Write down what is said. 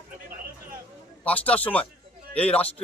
5টার সময় এই রাষ্ট্রীয়।